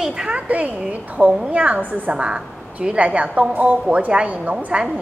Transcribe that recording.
以它对于同样是什么？举例来讲，东欧国家以农产品。